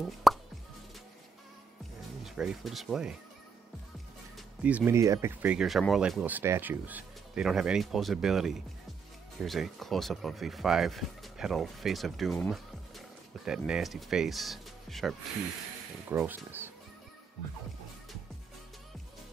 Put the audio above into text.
And he's ready for display. These mini epic figures are more like little statues. They don't have any posability. Here's a close-up of the 5-petal face of doom with that nasty face, sharp teeth, and grossness.